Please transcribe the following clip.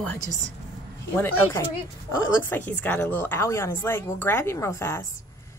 I just want it. Okay. Oh, it looks like he's got a little owie on his leg. We'll grab him real fast.